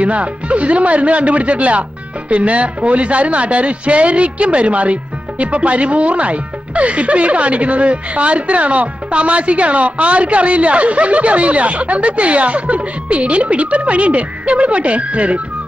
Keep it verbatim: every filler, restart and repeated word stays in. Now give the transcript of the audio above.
ഇതിന് മരുന്ന് കണ്ടുപിടിച്ചിട്ടില്ല. പിന്നെ പോലീസുകാരും നാട്ടുകാരും ശരിക്കും പെരുമാറി. ഇപ്പൊ പരിപൂർണായി. ഇപ്പൊ ഈ കാണിക്കുന്നത് കാര്യത്തിനാണോ തമാശക്കാണോ ആർക്കറിയില്ല, എനിക്കറിയില്ല. എന്താ ചെയ്യാ? പീടിയിൽ പിടിപ്പത് പണിയുണ്ട്, നമ്മൾ പോട്ടെ. ശരി.